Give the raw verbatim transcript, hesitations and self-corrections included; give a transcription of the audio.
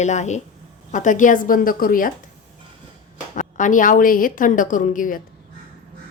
आहे. आता गॅस बंद करूयात आणि आवळे हे थंड करून घेऊयात.